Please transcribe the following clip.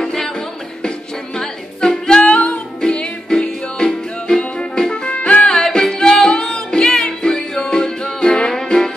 Now I'm clutching my lips. I'm looking for your love. I was looking for your love.